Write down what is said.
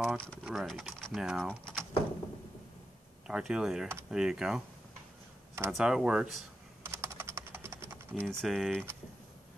Talk right now. Talk to you later. There you go. So that's how it works. You can say.